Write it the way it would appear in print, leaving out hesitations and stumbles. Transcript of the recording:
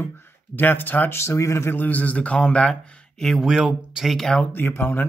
Death Touch, so even if it loses the combat, it will take out the opponent.